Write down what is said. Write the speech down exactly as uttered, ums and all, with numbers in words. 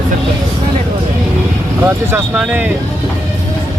राज्य शासनाने.